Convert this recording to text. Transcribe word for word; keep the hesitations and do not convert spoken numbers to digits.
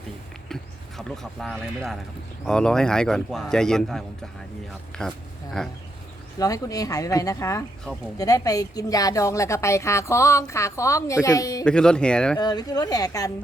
ติขับรถขับลาอะไรไม่ได้นะครับ อ๋อรอให้หายก่อน จนกว่า ใจเย็น ร่างกายผมจะหายดีครับ ครับฮะ รอให้คุณเอหายไปๆนะคะ ครับผม จะได้ไปกินยาดองแล้วก็ไปขาคล้องขาคล้องไปขึ้น ใหญ่ ไปขึ้นรถแห่ได้ไหม ๆเออไปขึ้นรถแห่กัน